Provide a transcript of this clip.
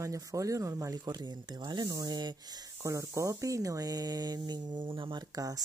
Tamaño folio normal y corriente, ¿vale? No es color copy, no es ninguna marca.